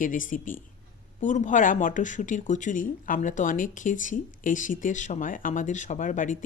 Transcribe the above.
Recipe. পুর ভরা মটরশুঁটির কচুরি আমরা তো অনেক খেয়েছি। এই শীতের সময় আমাদের সবার বাড়িতে।